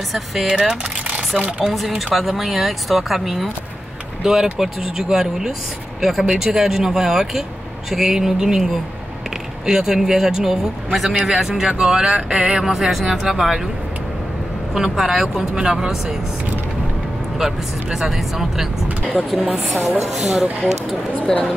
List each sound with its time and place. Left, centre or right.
0.1 s speech: centre
0.5 s typing: centre
2.1 s speech: centre
11.8 s a sound: right
12.6 s speech: centre
14.7 s speech: centre
15.5 s a sound: right
17.9 s speech: centre
20.9 s speech: centre